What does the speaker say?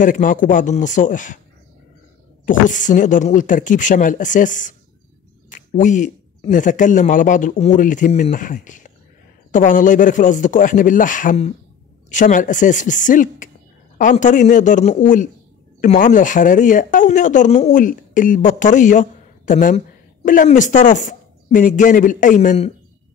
أشارك معاكم بعض النصائح تخص نقدر نقول تركيب شمع الأساس، ونتكلم على بعض الأمور اللي تهم النحال. طبعا الله يبارك في الأصدقاء، إحنا بنلحم شمع الأساس في السلك عن طريق نقدر نقول المعاملة الحرارية، أو نقدر نقول البطارية. تمام، بنلمس طرف من الجانب الأيمن.